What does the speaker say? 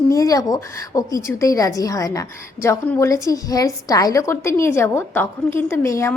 নিয়ে যাব, ও কিছুতেই রাজি হয় না। যখন বলেছি হেয়ার স্টাইলও করতে নিয়ে যাব, তখন কিন্তু মেয়ে আমার।